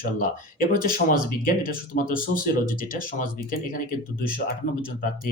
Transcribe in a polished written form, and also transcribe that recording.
ইনশাল্লাহ। এরপর হচ্ছে সমাজবিজ্ঞান, এটা শুধুমাত্র সোসিওলজি যেটা সমাজবিজ্ঞান, এখানে কিন্তু 298 জন প্রার্থী।